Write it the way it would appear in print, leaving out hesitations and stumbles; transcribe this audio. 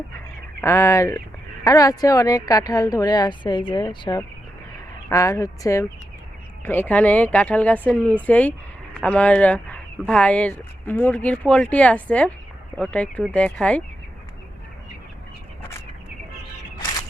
আর আরও আছে অনেক কাঁঠাল ধরে আছে এই যে সব। আর হচ্ছে এখানে কাঁঠাল গাছের নিচেই আমার ভাইয়ের মুরগির পোলট্রি আছে, ওটা একটু দেখাই।